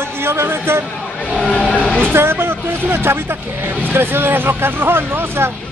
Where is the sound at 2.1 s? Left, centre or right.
Right.